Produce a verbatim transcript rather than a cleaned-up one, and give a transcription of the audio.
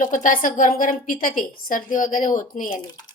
लोक तर असं गरम गरम पितात, ते सर्दी वगैरे होत नाही याने.